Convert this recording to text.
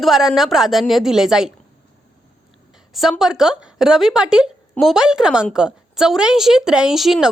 उमेदवारांना प्राधान्य दिले जाईल. संपर्क रवी पाटील, मोबाईल क्रमांक 8483.